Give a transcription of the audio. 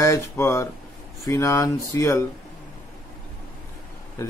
As per financial.